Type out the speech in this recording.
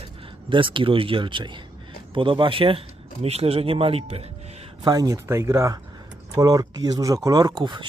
Deski rozdzielczej. Podoba się? Myślę, że nie ma lipy. Fajnie tutaj gra. Kolorki, jest dużo kolorków.